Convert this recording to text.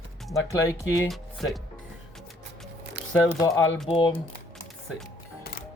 Naklejki, cyk. Pseudoalbum, cyk.